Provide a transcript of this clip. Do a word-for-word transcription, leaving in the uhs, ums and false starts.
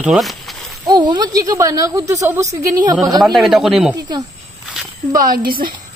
Sulod? Oh, humot ka ba na ako to sa ubos ka ganiha. Mura nakabantay bitaw ko nimo. Bagis.